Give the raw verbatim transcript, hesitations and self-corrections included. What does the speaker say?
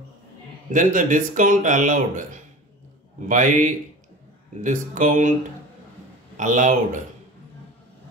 Then the discount allowed, by discount allowed.